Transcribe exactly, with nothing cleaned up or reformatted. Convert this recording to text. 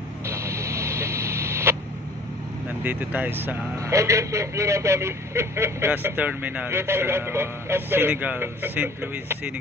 Nandito tayo sa Ok, chef, bien entendu. Gas terminal sa Senegal, Saint Louis, Senegal.